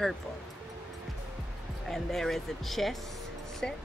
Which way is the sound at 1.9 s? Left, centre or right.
Centre.